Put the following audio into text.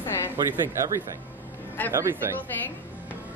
What do you think? Everything. Every single thing?